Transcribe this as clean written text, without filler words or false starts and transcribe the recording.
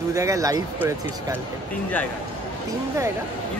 দু জায়গায় লাইভ করেছিস কালকে। তিন জায়গা। তিন জায়গা?